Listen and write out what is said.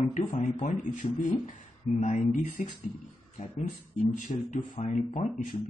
To final point, it should be in 96 degree. That means initial to final point, it should be.